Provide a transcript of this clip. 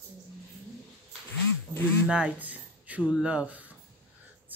Unite through love.